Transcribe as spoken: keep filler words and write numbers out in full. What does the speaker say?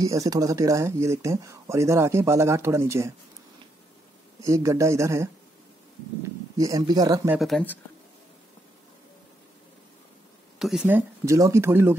ऐसे थोड़ा सा टेढ़ा है, ये देखते हैं, और इधर आके बालाघाट थोड़ा नीचे है, एक गड्ढा इधर है। ये एमपी का रफ मैप है फ्रेंड्स। तो इसमें जिलों की थोड़ी।